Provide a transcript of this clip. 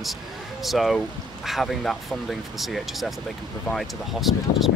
So having that funding for the CHSF that they can provide to the hospital just